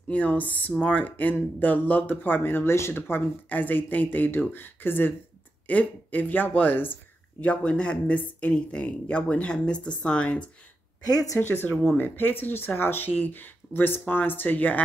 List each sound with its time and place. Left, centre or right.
0.1 s speech: left
11.3 s speech: left